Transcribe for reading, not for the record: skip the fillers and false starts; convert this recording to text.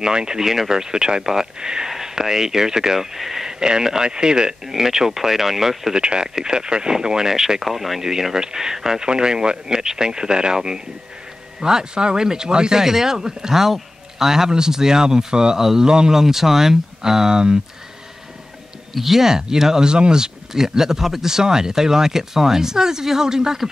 Nine to the Universe, which I bought about 8 years ago. And I see that Mitchell played on most of the tracks, except for the one actually called Nine to the Universe. I was wondering what Mitch thinks of that album. Right, far away, Mitch. What do you think of the album? Hal, I haven't listened to the album for a long, long time. Yeah, you know, as long as, yeah, let the public decide. If they like it, fine. You sound as if you're holding back a